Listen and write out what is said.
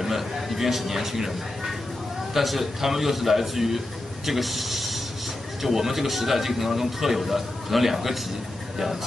们，一边是年轻人们，但是他们又是来自于就我们这个时代进程当中特有的可能两个极。